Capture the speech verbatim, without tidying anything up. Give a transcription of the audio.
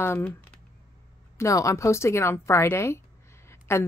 Um, no, I'm posting it on Friday, and